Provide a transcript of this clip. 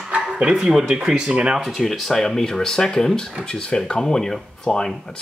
But if you were decreasing in altitude at, say, a meter a second, which is fairly common when you're flying at